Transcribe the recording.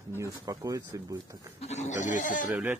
Не успокоится и будет так агрессию проявлять.